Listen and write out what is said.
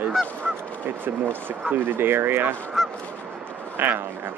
It's a more secluded area. I don't know.